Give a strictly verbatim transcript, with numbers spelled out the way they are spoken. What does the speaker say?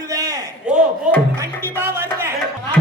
வருவேன். ஓ போ. கண்டிப்பா வருவேன்.